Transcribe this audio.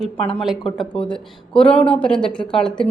பணமழை கொட்டப்போகுது. Corona பெருந்தொற்று காலத்தில்.